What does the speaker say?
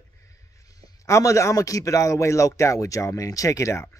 I'm gonna keep it all the way loked out with y'all, man. Check it out.